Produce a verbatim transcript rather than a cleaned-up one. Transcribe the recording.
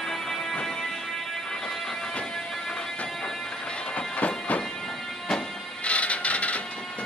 (no speech)